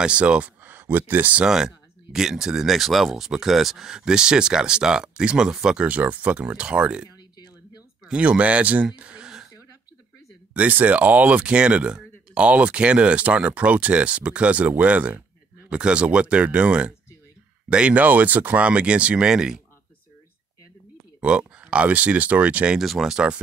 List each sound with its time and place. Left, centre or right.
0.0 s speech: centre
1.4 s speech: centre
8.9 s a sound: centre
10.5 s speech: right
21.2 s speech: centre
22.8 s speech: centre